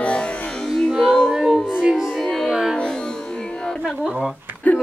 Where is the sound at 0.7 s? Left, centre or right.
Centre.